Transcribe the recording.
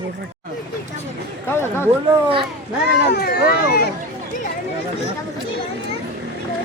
बोलो. नाही नाही, नाही. हो.